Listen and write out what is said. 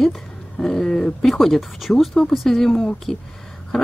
Приходят в чувство после зимовки.